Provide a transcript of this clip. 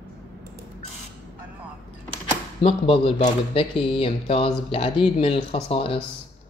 مقبض الباب الذكي يمتاز بالعديد من الخصائص.